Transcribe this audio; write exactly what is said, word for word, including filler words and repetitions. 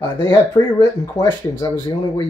Uh, they had pre-written questions. That was the only way.